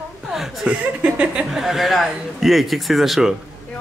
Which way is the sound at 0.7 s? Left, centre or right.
Centre.